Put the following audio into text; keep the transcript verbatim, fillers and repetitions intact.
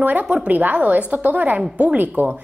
No era por privado, esto todo era en público.